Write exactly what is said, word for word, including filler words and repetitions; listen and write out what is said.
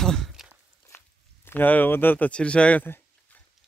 यहाँ उधर त छिरिसकेको थिएँ।